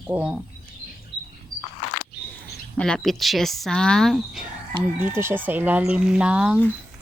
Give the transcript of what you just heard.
Ko. Malapit siya sa, andito siya sa ilalim ng